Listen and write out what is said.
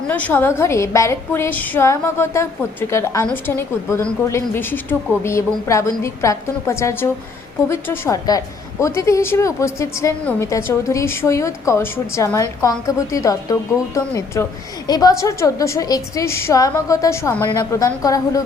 সভাঘরে ব্যারাকপুরের স্বয়মাগতা পত্রিকার আনুষ্ঠানিক উদ্বোধন করলেন বিশিষ্ট কবি এবং প্রাবন্ধিক প্রাক্তন উপাচার্য পবিত্র সরকার। অতিথি হিসেবে উপস্থিত ছিলেন নমিতা চৌধুরী, সৈয়দ কৌশর জামাল, কঙ্কাবতী দত্ত, গৌতম মিত্র। এবছর 1431 স্বয়মাগতা সম্মাননা প্রদান করা হলো।